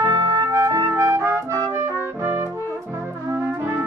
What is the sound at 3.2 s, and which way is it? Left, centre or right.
Music, right.